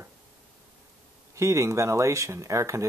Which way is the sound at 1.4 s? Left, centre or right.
Right.